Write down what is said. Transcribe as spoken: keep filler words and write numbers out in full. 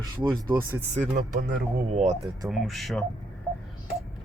Прийшлось досить сильно понервувати, тому що.